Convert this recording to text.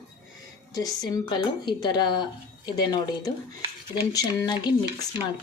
Just simple ಈ ಥರ ಇದೆ ನೋಡಿ ಇದು. ಇದನ್ನು ಚೆನ್ನಾಗಿ ಮಿಕ್ಸ್.